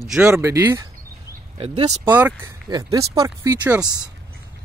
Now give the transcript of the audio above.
Germany. And this park, yeah, this park features